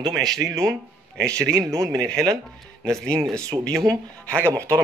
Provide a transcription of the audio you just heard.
عندهم 20 لون، 20 لون من الحلل نازلين السوق بيهم، حاجة محترمه.